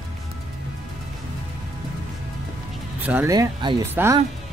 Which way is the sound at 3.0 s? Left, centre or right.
Centre.